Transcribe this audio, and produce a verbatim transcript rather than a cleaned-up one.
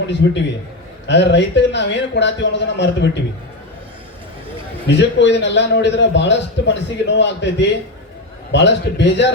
ಬಿಟ್ಟಿವಿ. ಆದ್ರೆ ರೈತರಿಗೆ ನಾವೇನು ಕೊಡಾತೀವಿ ಅನ್ನೋದನ್ನ ಮರೆತು ಬಿಟ್ಟಿವಿ. ನಿಜಕ್ಕೂ ಇದನ್ನೆಲ್ಲ ನೋಡಿದ್ರೆ ಬಹಳಷ್ಟು ಮನಸ್ಸಿಗೆ ನೋವು ಆಗ್ತೈತಿ, ಬಹಳಷ್ಟು ಬೇಜಾರು.